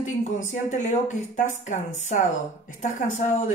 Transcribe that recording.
Inconsciente, Leo, que estás cansado. Estás cansado de